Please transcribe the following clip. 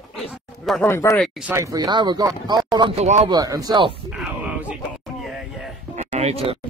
We've got something very exciting for you now. We've got old Uncle Albert himself. How's it going? Yeah. I need to